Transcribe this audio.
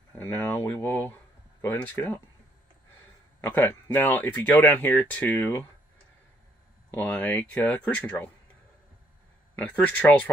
And now we will go ahead and just get out. Okay, now if you go down here to like cruise control. Now cruise control is